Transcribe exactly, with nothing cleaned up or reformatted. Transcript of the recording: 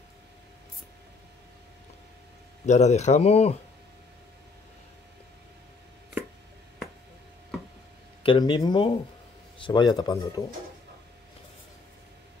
Y ahora dejamos que el mismo se vaya tapando todo.